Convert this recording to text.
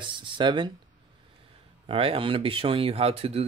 S7. Alright, I'm going to be showing you how to do